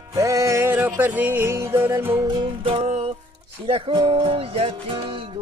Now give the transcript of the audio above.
Pero perdido en el mundo, si la joya.